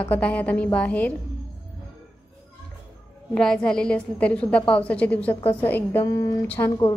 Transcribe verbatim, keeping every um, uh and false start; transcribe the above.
टाकत आहे आता मी बाहेर. ड्राय झालेले असले तरीसुद्धा पावसाच्या दिवसात कसं एकदम छान कोरडे.